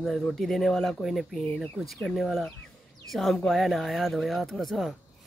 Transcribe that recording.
रोटी देने वाला कोई, न पीने न कुछ करने वाला। शाम को आया, नहाया धोया थोड़ा सा।